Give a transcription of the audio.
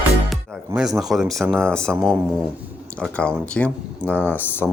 Так, ми знаходимося на самому аккаунті, на самому.